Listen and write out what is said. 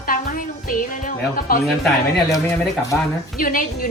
ตังค์มาให้ลุงตีเร็วๆ เร็ว กระเป๋า มีเงินจ่ายไหมเนี่ยเร็วไม่งั้นไม่ได้กลับบ้านนะ อยู่ใน